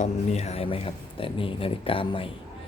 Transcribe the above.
นี่หายไหมครับ แต่นี่นาฬิกาใหม่